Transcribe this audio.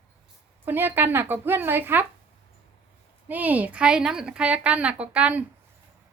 คนนี้อาการหนักกว่าเพื่อนเลยครับ นี่ใครอาการหนักกว่ากัน